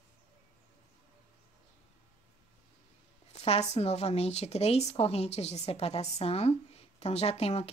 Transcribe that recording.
Faço novamente 3 correntes de separação. Então, já tenho aqui.